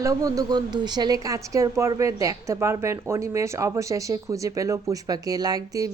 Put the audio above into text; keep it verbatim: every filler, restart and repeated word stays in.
Hello বন্ধুগণ, দুই শালিক আজকের পর্বে দেখতে পারবেন অনিমেষ অবশেষে খুঁজে পেল পুষ্পাকে। লাইক দিয়ে।